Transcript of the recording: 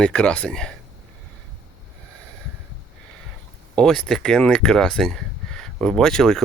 Красень. Ось таке красень. Ви бачили,